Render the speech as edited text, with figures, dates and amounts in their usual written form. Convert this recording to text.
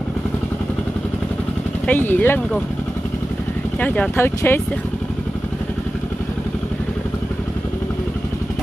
Cái gì lần cô cho thơ chết.